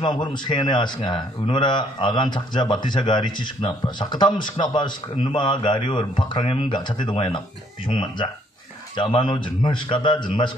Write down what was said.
Mamko rim·skaenga ine anga sing·a. Unora aganchakja batesa garichi siknapa. Sakgittam siknapa, inuma gario rim·pakrangem ga·chate dongaia bisong man·ja. Ja·mano jinma sikata, jinma.